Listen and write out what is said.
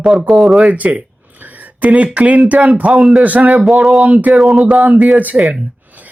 সম্পর্ক রয়েছে। তিনি ক্লিন্টন ফাউন্ডেশনে বড় অঙ্কের অনুদান দিয়েছেন।